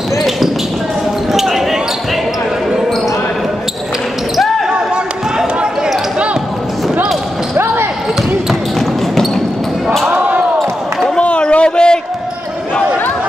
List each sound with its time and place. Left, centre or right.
1.3 s basketball bounce: centre
7.5 s basketball bounce: right
8.7 s basketball bounce: centre
10.1 s basketball bounce: right
11.1 s a sound: left